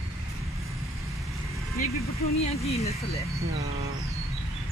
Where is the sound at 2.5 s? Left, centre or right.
Centre.